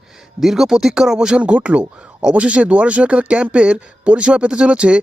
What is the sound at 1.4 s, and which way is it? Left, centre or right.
Speech, right.